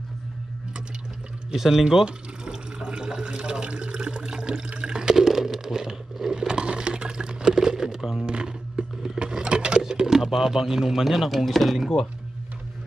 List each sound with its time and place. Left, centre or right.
1.5 s speech: centre
2.0 s water: right
6.2 s crumpling: centre
8.3 s a sound: right
9.2 s speech: right; by 11.9 s centre